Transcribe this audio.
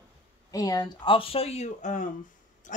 And I'll show you, I